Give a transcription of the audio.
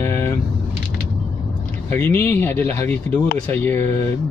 Hari ini adalah hari kedua saya.